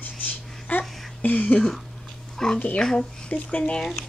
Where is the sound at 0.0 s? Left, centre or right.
Left.